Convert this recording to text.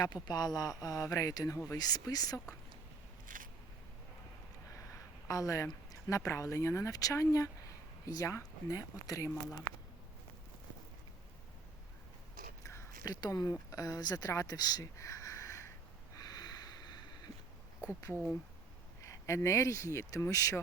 Я попала в рейтинговий список, але направлення на навчання я не отримала. При тому, затративши купу енергії, тому що